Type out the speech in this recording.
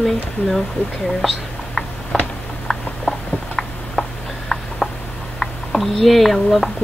Me? No, who cares? Yay, I love.